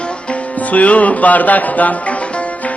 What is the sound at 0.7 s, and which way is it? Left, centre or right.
Speech, left.